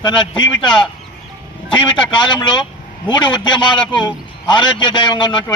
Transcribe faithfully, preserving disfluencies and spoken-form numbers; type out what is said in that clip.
తన జీవిత జీవిత కాలంలో మూడు ఉద్యమాలకు ఆరాధ్య దైవంగా ఉన్నటువంటి.